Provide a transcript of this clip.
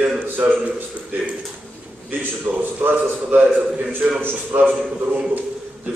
Недосяжною перспективою. Більше того, ситуація складається таким чином, що справжнім подарунком для